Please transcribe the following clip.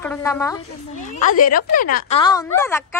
అక్కడ ఉందామా? అది ఏరోప్లేనా? ఉంది అది అక్కడ.